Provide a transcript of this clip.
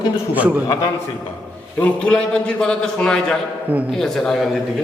কিন্তু সুগন্ধি আদান শিল্পা। এবং তুলাই পাঞ্জির কথা তো শোনাই যায়, ঠিক আছে, রায়গঞ্জের দিকে।